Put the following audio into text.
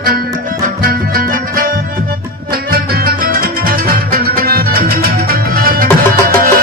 (no speech)